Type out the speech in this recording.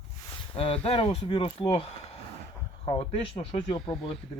Дерево собі росло хаотично, щось його пробували підрізати.